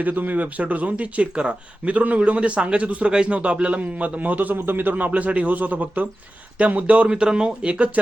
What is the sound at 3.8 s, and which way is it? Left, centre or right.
Speech, right.